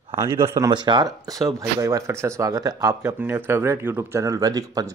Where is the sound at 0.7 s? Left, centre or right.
Right.